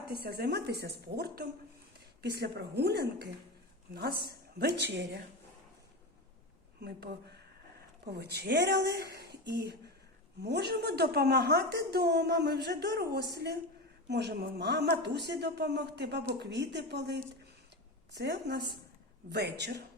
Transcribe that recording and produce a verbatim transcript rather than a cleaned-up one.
Займатися спортом. Після прогулянки у нас вечеря. Ми по- повечеряли і можемо допомагати вдома. Ми вже дорослі. Можемо мама, матусі допомогти, бабу квіти полити. Це у нас вечір.